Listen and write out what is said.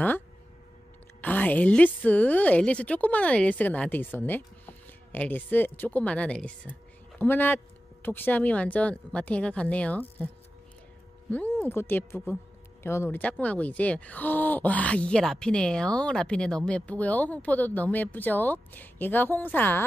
아, 앨리스. 앨리스 조그만한 앨리스가 나한테 있었네. 앨리스, 조그만한 앨리스. 어머나, 독시함이 완전 마탱이가 같네요. 이것도 예쁘고. 저는 우리 짝꿍하고 이제, 와, 이게 라피네예요. 라피네 너무 예쁘고요. 홍포도도 너무 예쁘죠. 얘가 홍사.